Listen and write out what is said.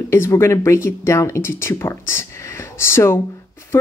Is we're going to break it down into two parts. So